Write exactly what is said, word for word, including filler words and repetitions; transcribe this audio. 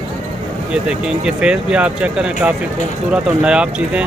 ये देखिए, इनके फेस भी आप चेक करें, काफ़ी खूबसूरत और नायाब चीज़ें।